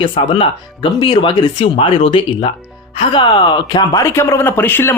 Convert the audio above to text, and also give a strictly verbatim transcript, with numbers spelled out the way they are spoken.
ಸಾವನ್ನ ಗಂಭೀರವಾಗಿ ರಿಸೀವ್ ಮಾಡಿರೋದೇ ಇಲ್ಲ. ಆಗ ಕ್ಯಾ ಬಾಡಿ ಕ್ಯಾಮ್ರಾವನ್ನ ಪರಿಶೀಲನೆ.